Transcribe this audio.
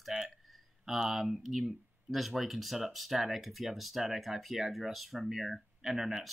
That this is where you can set up static if you have a static IP address from your internet.